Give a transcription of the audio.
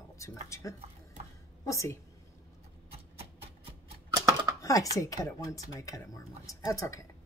A little too much. We'll see. I say cut it once and I cut it more than once. That's okay.